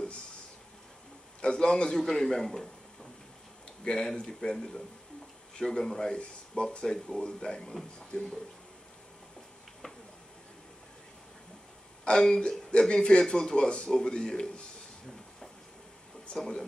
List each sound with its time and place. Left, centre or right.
1.4 s a man's voice: left
12.0 s speech: left